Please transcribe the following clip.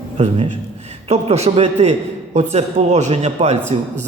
Розумієш? Тобто, щоб ти оце положення пальців.